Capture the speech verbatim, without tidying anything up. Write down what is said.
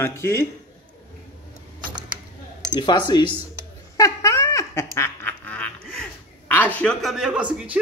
Aqui. E faço isso. Achou que eu não ia conseguir tirar.